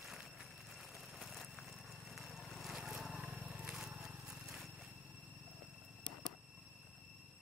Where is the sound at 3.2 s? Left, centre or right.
Right.